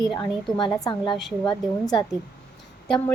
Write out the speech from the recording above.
आणि तुम्हाला चांगला आशीर्वाद देऊन जातील. त्यामुळे.